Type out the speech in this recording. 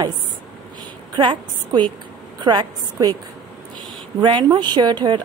Ice. Crack, squeak, crack, squeak. Grandma shut her